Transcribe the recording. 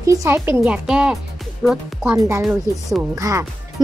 ที่ใช้เป็นยาแก้ลดความดันโลหิตสูงค่ะ